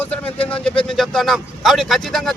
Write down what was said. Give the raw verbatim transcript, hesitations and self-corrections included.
అవసరం ఎంత ఉందని చెప్పేసి మేము చెప్తున్నాం. కాబట్టి ఖచ్చితంగా.